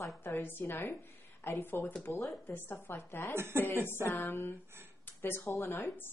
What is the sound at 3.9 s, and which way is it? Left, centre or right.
A woman's voice, left.